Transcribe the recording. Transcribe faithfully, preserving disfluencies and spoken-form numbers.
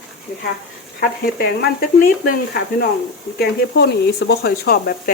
นี่ค่ะผัดให้แตงมันจักนิดนึงค่ะพี่น้องแกงเทโพนี่สบ่ค่อยชอบแบบแต